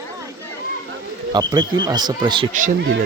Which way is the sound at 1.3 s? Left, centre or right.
Centre.